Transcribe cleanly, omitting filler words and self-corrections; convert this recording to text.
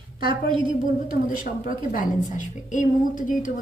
তারপরে যদি বলবো, তোমাদের সম্পর্কে ব্যালেন্স আসবে। এই মুহূর্তে যদি তোমাদের